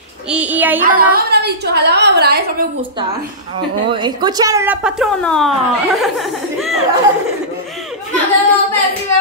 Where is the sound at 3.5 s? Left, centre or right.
Centre.